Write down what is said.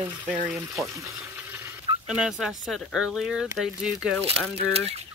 Is very important. And as I said earlier, they do go under